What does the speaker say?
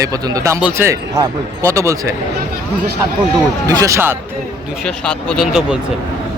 এই পর্যন্ত দাম বলছে? হ্যাঁ, বলছি। কত বলছে? 207 পর্যন্ত বলছে। 207, 207 পর্যন্ত বলছে।